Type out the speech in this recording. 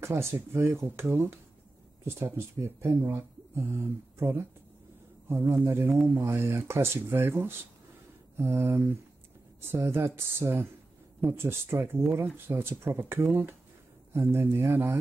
Classic vehicle coolant, just happens to be a Penrite product. I run that in all my classic vehicles. So that's not just straight water, so it's a proper coolant, and then the anode.